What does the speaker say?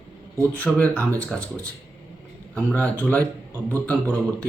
উৎসবের আমেজ কাজ করছে। আমরা জুলাই অভ্যুত্থান পরবর্তী।